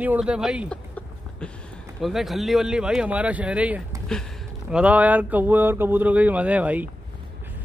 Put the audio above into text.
नहीं उड़ते भाई, बोलते हैं खल्ली वल्ली भाई हमारा शहर ही है। बताओ यार, कौवे और कबूतरों के भी मजे हैं भाई।